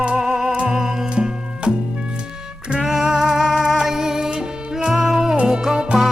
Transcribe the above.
ง ใคร เล่าเขาไป